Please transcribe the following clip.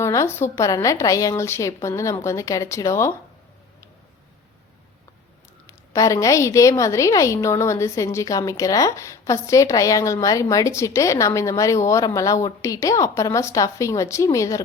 சூப்பரான triangle shape வந்து நமக்கு வந்து கிடச்சிடும். பாருங்கள், இதே மாதிரி நான் இன்னொன்று வந்து செஞ்சு காமிக்கிறேன். ஃபஸ்ட்டே ட்ரையாங்கிள் மாதிரி மடிச்சுட்டு நம்ம இந்த மாதிரி ஓரமெல்லாம் ஒட்டிட்டு அப்புறமா ஸ்டஃபிங் வச்சு மீதம்.